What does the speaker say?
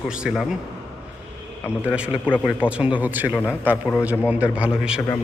করছিলাম, আমাদের আসলে পুরোপুরি পছন্দ হচ্ছিল না। তারপরে ওই যে মন্দের ভালো হিসেবে।